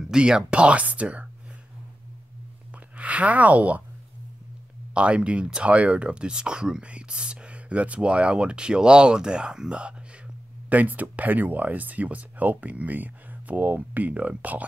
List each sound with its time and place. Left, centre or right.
0.0 s speech: centre
2.7 s speech: centre
4.9 s speech: centre